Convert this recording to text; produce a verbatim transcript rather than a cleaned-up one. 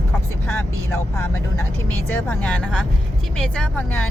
ครบ สิบห้า ปีเราพามาดูหนังที่เมเจอร์พังงานะคะ ที่เมเจอร์พังงา